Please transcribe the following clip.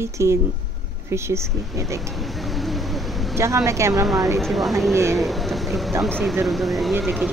थी इन फिशेस की। ये देखें, जहाँ मैं कैमरा मार रही थी वहाँ ये है, तो एकदम से इधर उधर। ये देखें।